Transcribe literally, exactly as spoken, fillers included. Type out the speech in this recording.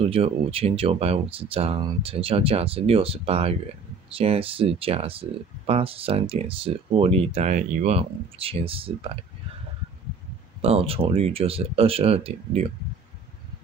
就五千九百五十张，成交价是六十八元，现在市价是八十三点四，获利大概一万五千四百，报酬率就是二十二点六。